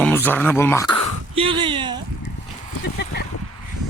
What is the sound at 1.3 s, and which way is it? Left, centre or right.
Speech, centre.